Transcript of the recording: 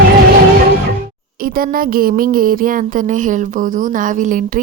ಇದನ್ನ gaming area ಅಂತಾನೆ ಹೇಳ್ಬೋದು. ನಾವಿಲ್ಲಿ ಎಂಟ್ರಿ.